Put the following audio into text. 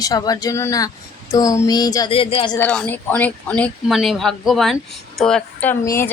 সবার জন্য না। তো মেয়ে যাদের যাদের আছে তারা অনেক অনেক অনেক মানে ভাগ্যবান। তো একটা মেয়ে।